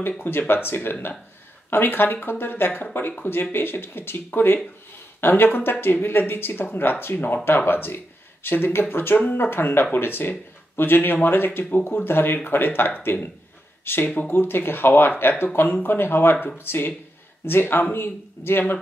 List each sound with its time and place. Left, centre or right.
0.2 s speech: left